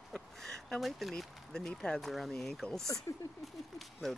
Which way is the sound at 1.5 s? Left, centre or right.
Centre.